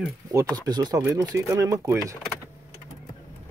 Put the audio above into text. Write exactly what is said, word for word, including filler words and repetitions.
Outras pessoas talvez não sintam a mesma coisa.